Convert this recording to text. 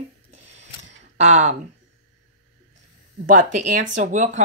But the answer will come.